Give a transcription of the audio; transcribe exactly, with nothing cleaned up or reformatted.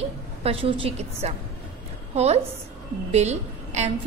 पशु चिकित्सा। Horse bill.